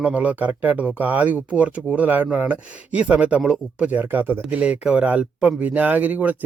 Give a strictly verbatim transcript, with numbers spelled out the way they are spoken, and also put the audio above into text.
എന്നുള്ളത് കറക്റ്റായിട്ട് നോക്കുക. ആദ്യം ഉപ്പ് കുറച്ച് കൂടുതലായതുകൊണ്ടാണ് ഈ സമയത്ത് നമ്മൾ ഉപ്പ് ചേർക്കാത്തത്. ഇതിലേക്ക് ഒരല്പം വിനാഗിരി കൂടെ.